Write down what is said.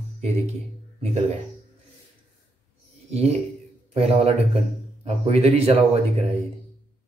ये देखिए निकल गया। ये पहला वाला ढक्कन आपको इधर ही जला हुआ दिख रहा है। ये।